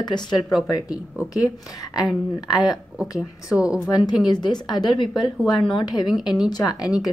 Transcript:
Crystal property. Okay, and okay, so one thing is this, other people who are not having any